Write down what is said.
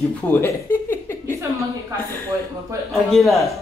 Pou wè. Li fè m manke kase ponyèt mwen. Ponyèt mwen manke.